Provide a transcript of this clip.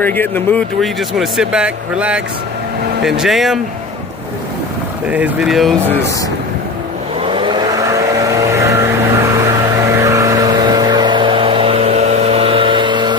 Get in the mood to where you just want to sit back, relax, and jam. And his videos is.